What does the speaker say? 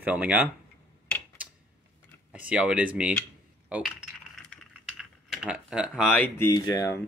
Filming, huh? I see how it is, me. Oh. Hi, DJam.